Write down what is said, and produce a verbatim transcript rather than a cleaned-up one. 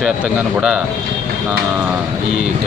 వ్యాప్తంగా కూడా ఈ.